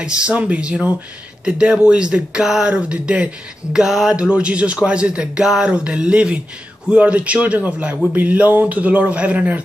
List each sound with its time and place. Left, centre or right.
0.0 s a man's voice: centre